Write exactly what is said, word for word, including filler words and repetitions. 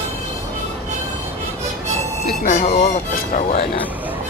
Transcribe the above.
Nyt mä en halua olla tässä kauan enää.